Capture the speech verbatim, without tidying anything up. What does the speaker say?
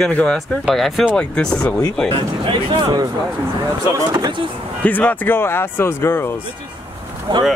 Gonna go ask her? Like, I feel like this is illegal. What's up, bro? He's about to go ask those girls.